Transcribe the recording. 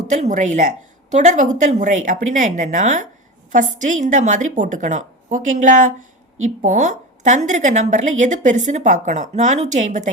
முறையில் தொடர் வகுத்தல் முறை அப்படின்னா என்னன்னா, ஃபர்ஸ்ட் இந்த மாதிரி போட்டுக்கணும். ஓகேங்களா? இப்போ தந்திருக்க நம்பர்ல எது பெருசுன்னு பார்க்கணும். 455.